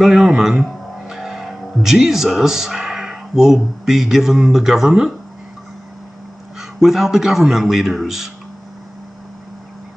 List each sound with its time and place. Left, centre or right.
0.0 s speech: centre
6.6 s a man's voice: centre